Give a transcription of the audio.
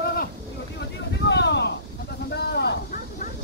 뛰어, 뛰어, 뛰어, 뛰어! 간다, 간다.